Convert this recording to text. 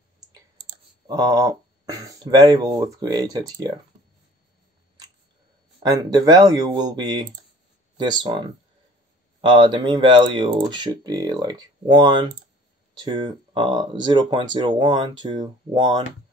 variable we've created here, and the value will be this one. The mean value should be like 1 to 0.01 to 1.